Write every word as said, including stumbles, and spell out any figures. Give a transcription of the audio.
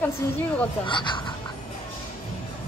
약간 진심인 것 같지 않아?